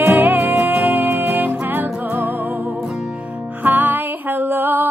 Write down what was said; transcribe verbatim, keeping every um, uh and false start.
Hello, hi, hello.